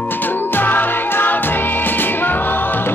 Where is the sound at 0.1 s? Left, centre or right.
Left.